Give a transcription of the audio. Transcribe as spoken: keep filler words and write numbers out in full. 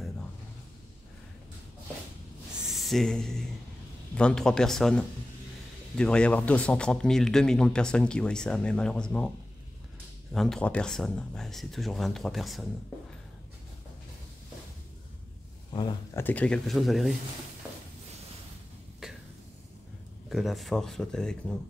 C'est vingt-trois personnes. Il devrait y avoir deux cent trente mille, deux millions de personnes qui voient ça, mais malheureusement, vingt-trois personnes. Ouais, c'est toujours vingt-trois personnes. Voilà. Ah, t'écrit quelque chose, Valérie? Que la force soit avec nous.